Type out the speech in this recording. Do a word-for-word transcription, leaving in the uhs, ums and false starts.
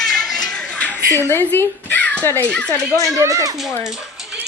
See, Lindsay, so they so they go in there look at more.